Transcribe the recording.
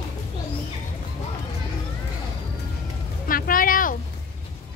Mặt rơi đâu?